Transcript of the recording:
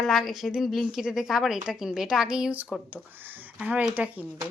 লাগে সেদিন ব্লিঙ্কিটে দেখে আবার এটা কিনবে, এটা আগে ইউজ করতো, এখন এটা কিনবে।